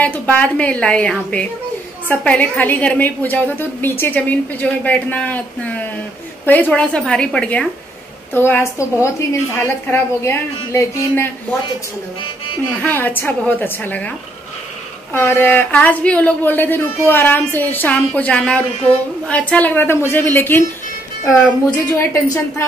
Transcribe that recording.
तो बाद में लाए यहाँ पे, सब पहले खाली घर में ही पूजा होता, तो नीचे जमीन पे जो है बैठना वही थोड़ा सा भारी पड़ गया। तो आज तो बहुत ही मीन्स हालत खराब हो गया, लेकिन बहुत अच्छा लगा। हाँ अच्छा, बहुत अच्छा लगा। और आज भी वो लोग बोल रहे थे रुको आराम से, शाम को जाना, रुको। अच्छा लग रहा था मुझे भी, लेकिन मुझे जो है टेंशन था।